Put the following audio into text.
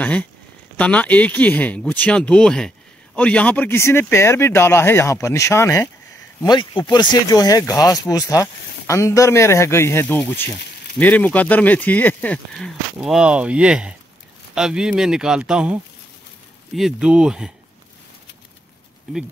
है, तना एक ही है, गुच्छियां दो हैं। और यहाँ पर किसी ने पैर भी डाला है, यहाँ पर निशान है, मगर ऊपर से जो है घास फूस था, अंदर में रह गई है दो गुच्छियां, मेरे मुकद्दर में थी ये। वाह, ये है, अभी मैं निकालता हूँ, ये दो हैं। अभी।